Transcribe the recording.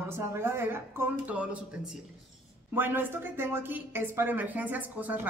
Vamos a la regadera con todos los utensilios. Bueno, esto que tengo aquí es para emergencias, cosas